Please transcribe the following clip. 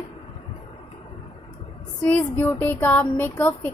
Swiss beauty का makeup.